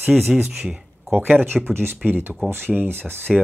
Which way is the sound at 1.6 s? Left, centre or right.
Right.